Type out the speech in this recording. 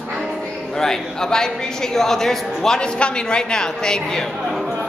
All right. I appreciate you. Oh, there's one is coming right now. Thank you.